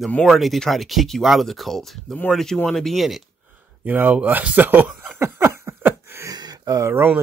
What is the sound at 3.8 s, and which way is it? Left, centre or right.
Speech, right.